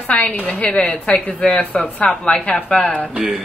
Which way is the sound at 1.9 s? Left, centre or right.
Left.